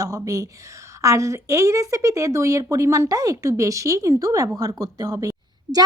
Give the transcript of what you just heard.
হবে। আর এই রেসিপিতে দইয়ের পরিমাণটা একটু বেশি কিন্তু ব্যবহার করতে হবে।